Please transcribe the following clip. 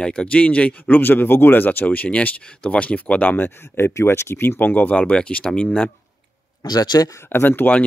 Jajka gdzie indziej, lub żeby w ogóle zaczęły się nieść, to właśnie wkładamy piłeczki ping-pongowe albo jakieś tam inne rzeczy. Ewentualnie